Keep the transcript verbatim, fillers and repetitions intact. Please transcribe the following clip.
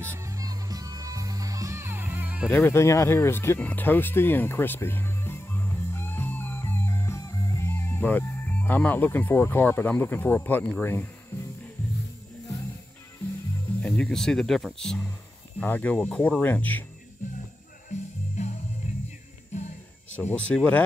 But everything out here is getting toasty and crispy. But I'm not looking for a carpet. I'm looking for a putting green. And you can see the difference. I go a quarter inch. So we'll see what happens.